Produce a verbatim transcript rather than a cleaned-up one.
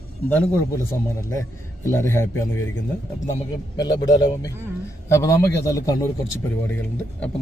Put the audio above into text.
എന്തായാലും കുഴപ്പമില്ല, സമ്മാനല്ലേ, എല്ലാവരും ഹാപ്പിയാന്ന് വിചാരിക്കുന്നത്. അപ്പം നമുക്ക് മെല്ലെ വിടാലോ മമ്മി. അപ്പം നമുക്ക് ഏതായാലും കണ്ണൂർ കുറച്ച് പരിപാടികളുണ്ട്. അപ്പം.